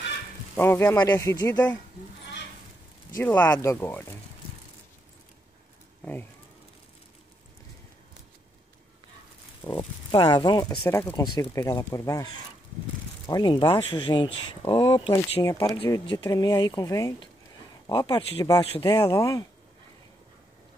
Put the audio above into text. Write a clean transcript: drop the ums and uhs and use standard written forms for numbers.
Vamos ver a Maria Fedida de lado agora. Aí. Opa, vamos... Será que eu consigo pegar lá por baixo? Olha embaixo, gente. Ô, plantinha, para de tremer aí com o vento. Ó a parte de baixo dela, ó.